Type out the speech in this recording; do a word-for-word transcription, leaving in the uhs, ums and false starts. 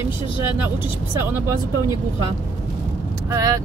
Mi się, że nauczyć psa, ona była zupełnie głucha. E,